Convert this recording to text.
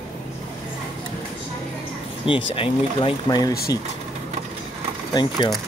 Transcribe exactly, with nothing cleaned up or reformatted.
Yes, I would like my receipt. Thank you.